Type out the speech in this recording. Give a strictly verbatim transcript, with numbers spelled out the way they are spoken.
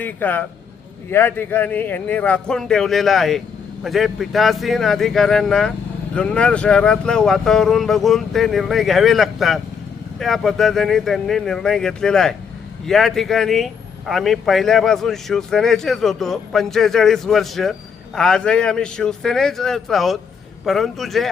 अधिकार या ठिकाणी यांनी राखून ठेवलेला आहे. म्हणजे पीठासीन अधिकाऱ्यांना जुन्नर शहरातलं वातावरण बघून ते निर्णय घ्यावे लागतात, त्या पद्धतीने त्यांनी निर्णय घेतलेला आहे. या ठिकाणी आम्ही पहिल्यापासून शिवसेनेचेच होतो पंचेचाळीस वर्ष, आजही आम्ही शिवसेनेचेच आहोत, परंतु जे.